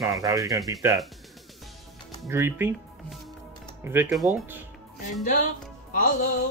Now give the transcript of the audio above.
How are you gonna beat that? Dreepy. Vikavolt. And a holo.